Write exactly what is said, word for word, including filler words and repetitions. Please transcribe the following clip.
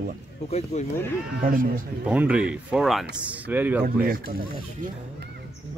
Boundary, four runs. Very well played.